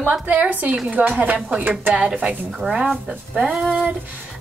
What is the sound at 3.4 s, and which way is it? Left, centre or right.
Speech, centre.